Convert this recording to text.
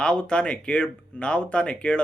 ನಾವು ತಾನೇ ಕೇಳ.